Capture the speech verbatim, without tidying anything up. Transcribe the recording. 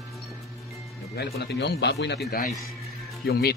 Ilagay na po natin yung baboy natin guys. Yung meat.